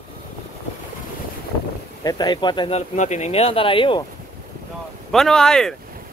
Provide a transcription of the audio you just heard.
Estas hipotes no tienen miedo de andar ahí, vos. No. ¿Vos no vas a ir?